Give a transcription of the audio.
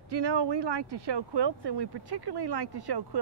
Do you know, we like to show quilts, and we particularly like to show quilts.